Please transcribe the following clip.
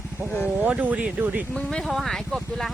โอ้โห ดูดิ ดูดิ มึงไม่โทรหายกบจุฬา